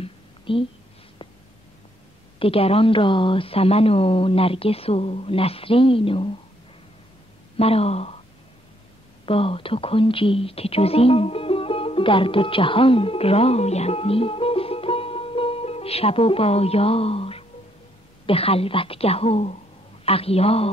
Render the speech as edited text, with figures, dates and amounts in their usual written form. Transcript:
نیست. دگران را سمن و نرگس و نسرین و مرا با تو کنجی که جز این در دو جهان رایم نیست. شب و با یار به خلوتگه و اغیار.